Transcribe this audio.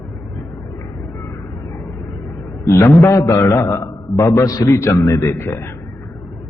لمبا داڑا بابا سری چند نے دیکھیا۔